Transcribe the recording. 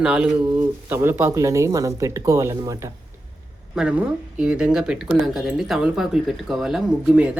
4 తమలపాకులు అనేవి మనం పెట్టుకోవాలన్నమాట. మనము ఈ విధంగా పెట్టుకున్నాం కదండి, తమలపాకులు పెట్టుకోవాలా ముగ్గు మీద.